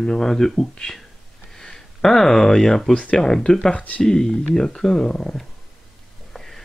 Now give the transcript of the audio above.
Numéro 1 de Hook. Ah, il y a un poster en deux parties, d'accord.